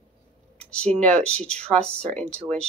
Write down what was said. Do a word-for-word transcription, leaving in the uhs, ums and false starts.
She knows, she trusts her intuition.